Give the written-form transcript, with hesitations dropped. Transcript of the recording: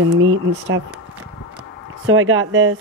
And meat and stuff. So I got this.